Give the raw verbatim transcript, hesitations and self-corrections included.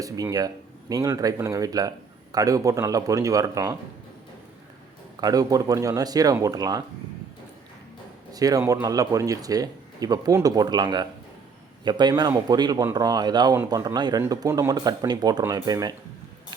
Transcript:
ரெசிபிங்க. நீங்களும் ட்ரை பண்ணுங்கள் வீட்டில். கடுகு போட்டு நல்லா பொரிஞ்சு வரட்டும். கடுகு போட்டு பொரிஞ்சோடனே சீரகம் போட்டுடலாம். சீரகம் போட்டு நல்லா பொரிஞ்சிருச்சு. இப்போ பூண்டு போட்டுடலாங்க. எப்பயுமே நம்ம பொரியல் பண்ணுறோம், ஏதாவது ஒன்று பண்ணுறோன்னா ரெண்டு பூண்டை மட்டும் கட் பண்ணி போட்டுறணும் எப்பயுமே.